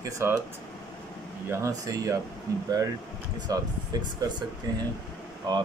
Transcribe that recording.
के साथ यहाँ से ही आप अपनी बेल्ट के साथ फिक्स कर सकते हैं। आप।